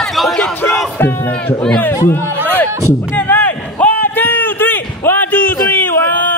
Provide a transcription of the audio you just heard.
Okay, kiss. Check, 1, 2, 2. Okay, 9. 1, 2, 3. 1, 2, 3, 1.